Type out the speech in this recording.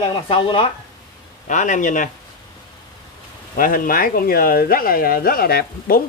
Là mặt sau của nó. Đó anh em nhìn nè. Ngoại hình máy cũng như rất là đẹp, 4.